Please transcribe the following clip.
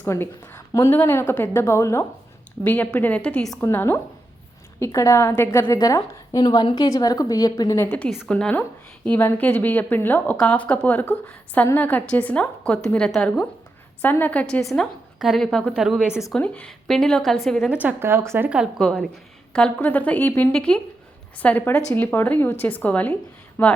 చేసుకోండి. ముందుగా నేను ఒక పెద్ద బౌల్లో బియ్యపిండిని అయితే తీసుకున్నాను. ఇక్కడ దగ్గర దగ్గర నేను 1 కేజీ వరకు బియ్యపిండిని అయితే తీసుకున్నాను. ఈ 1 కేజీ బియ్యపిండిలో ఒక హాఫ్ కప్పు వరకు సన్న కట్ చేసిన కొత్తిమీర తరుగు, సన్న కట్ చేసిన కరివేపాకు తరుగు వేసేసుకొని పిండిలో కలిసే విధంగా చక్కగా ఒకసారి కలుపుకోవాలి. కలుపుకున్న తర్వాత ఈ పిండికి సరిపడా chilli powder use చేసుకోవాలి.